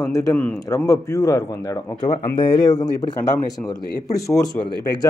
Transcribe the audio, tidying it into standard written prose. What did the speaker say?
வந்துட்டு ரொம்ப பியூராக இருக்கும் அந்த இடம், ஓகேவா? அந்த ஏரியாவுக்கு வந்து எப்படி கண்டாமினேஷன் வருது, எப்படி சோர்ஸ் வருது? இப்போ.